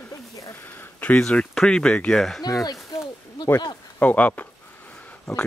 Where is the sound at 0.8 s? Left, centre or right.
Left.